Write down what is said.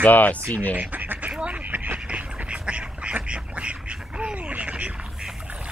Да, синяя.